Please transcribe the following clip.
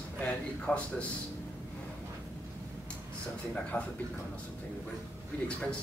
And it cost us something like half a Bitcoin or something. It was really expensive.